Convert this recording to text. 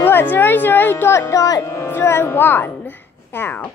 We're at 00.01 now.